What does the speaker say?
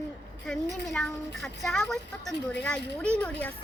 뱀님이랑 같이 하고 싶었던 놀이가 요리놀이였어요.